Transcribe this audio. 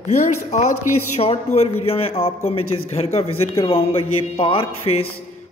Viewers, आज की इस short tour video में आपको मैं जिस घर का विज़िट करवाऊंगा ये पार्क फेस।